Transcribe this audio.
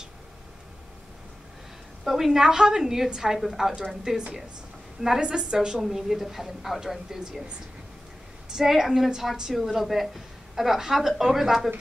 But we now have a new type of outdoor enthusiast, and that is a social media dependent outdoor enthusiast. Today, I'm going to talk to you a little bit about how the overlap of